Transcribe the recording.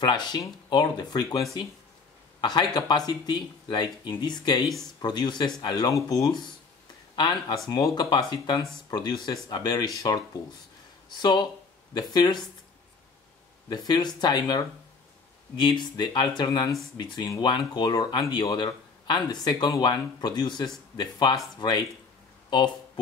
Flashing or the frequency. A high capacity, like in this case, produces a long pulse, and a small capacitance produces a very short pulse. So the first timer gives the alternance between one color and the other, and the second one produces the fast rate of